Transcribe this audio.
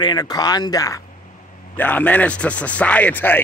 Anaconda. They're a menace to society.